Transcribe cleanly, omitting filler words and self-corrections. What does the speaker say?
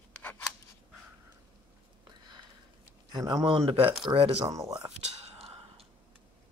And I'm willing to bet the red is on the left.